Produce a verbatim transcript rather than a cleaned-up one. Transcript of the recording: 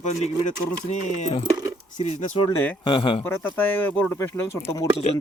पण लिक्विड करून सिरीजनं सोडले. हां हां परत आता बोर्ड पेस्ट लावून सोडतो मोरचं.